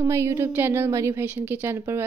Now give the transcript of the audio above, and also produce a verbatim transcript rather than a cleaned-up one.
My YouTube channel Mariam fashion के channel पर।